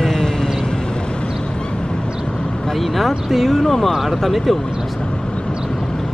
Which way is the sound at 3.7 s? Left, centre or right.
Centre.